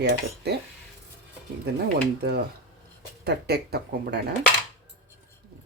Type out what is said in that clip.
ಆಗುತ್ತೆ. ಇದನ್ನು ಒಂದು ತಟ್ಟೆಗೆ ತಕ್ಕೊಂಬಿಡೋಣ.